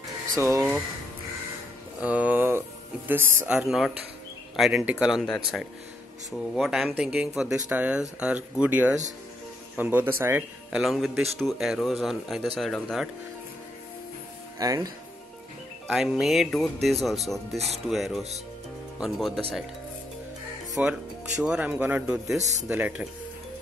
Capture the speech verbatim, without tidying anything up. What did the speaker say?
So uh, this are not identical on that side. So what I'm thinking for this tires are Goodyears on both the side, along with these two arrows on either side of that. And I may do this also, these two arrows on both the side. For sure I'm gonna do this, the lettering.